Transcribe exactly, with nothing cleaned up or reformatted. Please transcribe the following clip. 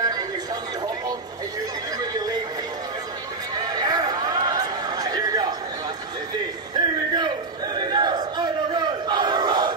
And you come to Hong Kong and you, you will be late. Here we go. Let's see. Here we go. Here we go. On a run. On a run.